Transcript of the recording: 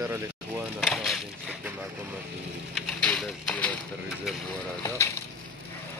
الاخوان، إحنا غادي نشاركو معكم هاد ال coulage ديال هاد ال réservoir هذا.